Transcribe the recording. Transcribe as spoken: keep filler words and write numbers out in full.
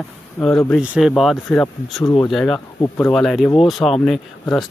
और ब्रिज से बाद फिर अब शुरू हो जाएगा ऊपर वाला एरिया, वो सामने रास्ता।